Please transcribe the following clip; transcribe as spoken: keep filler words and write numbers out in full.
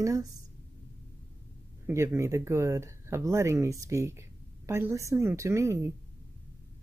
Give me the good of letting me speak by listening to me.